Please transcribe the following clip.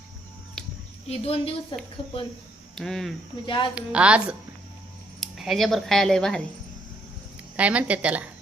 ही 2 दिवसात खपन. म्हणजे आज. आज ह्याच्यावर खायला भारी. काय म्हणतात त्याला?